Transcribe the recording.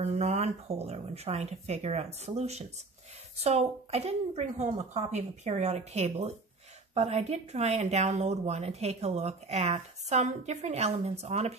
Nonpolar when trying to figure out solutions. So I didn't bring home a copy of a periodic table, but I did try and download one and take a look at some different elements on a